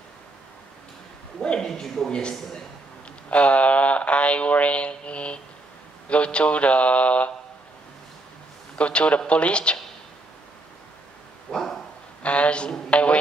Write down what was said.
Where did you go yesterday? I went go to the police. What? As I went.